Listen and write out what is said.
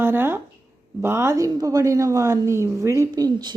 ద్వారా బాధింపబడిన వారిని విడిపించి.